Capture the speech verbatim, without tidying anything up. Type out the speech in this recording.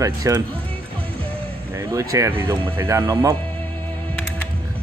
Là trơn. Đấy, đũa tre thì dùng một thời gian nó mốc.